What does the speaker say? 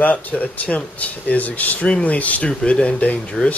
About to attempt is extremely stupid and dangerous.